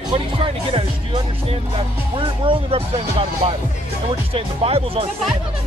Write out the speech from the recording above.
What he's trying to get at is, do you understand that we're only representing the God of the Bible, and we're just saying the Bible's our standard.